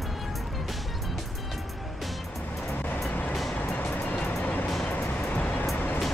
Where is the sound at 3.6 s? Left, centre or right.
Left.